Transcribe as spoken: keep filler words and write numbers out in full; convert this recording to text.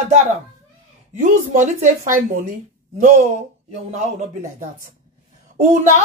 Gather am. Use money take find money. No, your una own not be like that. Una.